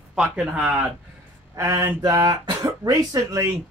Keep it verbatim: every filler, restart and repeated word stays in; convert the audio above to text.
fucking hard. And uh, recently,